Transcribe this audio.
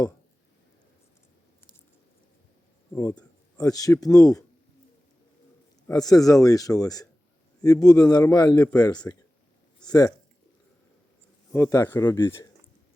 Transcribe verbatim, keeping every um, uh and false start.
От, отщипнув. А це залишилось. І буде нормальний персик. Все. Отак робіть.